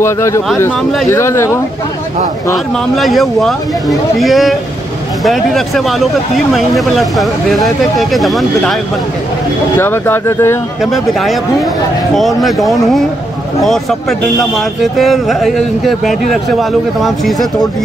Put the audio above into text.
हुआ था जो आज मामला ये इधर देखो। हाँ, आज मामला ये हुआ कि ये बैटरी रिक्शे वालों के 3 महीने पर लट कर दे रहे थे के धमन विधायक बन के। क्या बताते थे कि मैं विधायक हूँ और मैं डॉन हूँ और सब पे डंडा मारते थे। इनके बैटरी रिक्शे वालों के तमाम शीशे तोड़ दिए।